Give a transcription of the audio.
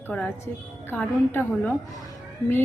করা আছে। কারণটা হলো মেয়ে।